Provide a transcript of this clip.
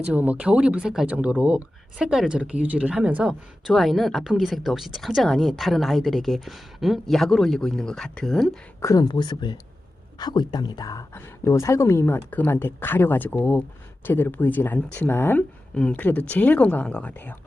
아주 뭐 겨울이 무색할 정도로 색깔을 저렇게 유지를 하면서 저 아이는 아픈 기색도 없이 짱짱하니 다른 아이들에게 약을 올리고 있는 것 같은 그런 모습을 하고 있답니다. 요 살구미만 그만테 가려가지고 제대로 보이진 않지만 그래도 제일 건강한 것 같아요.